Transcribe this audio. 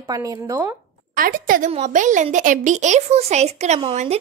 பண்ணியிருந்தோம். அடுத்தது மொபைல்லேருந்து எப்படி A4 சைஸ்க்கு நம்ம வந்து